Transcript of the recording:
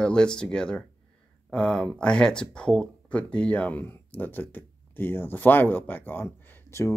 Lids together, I had to put the flywheel back on to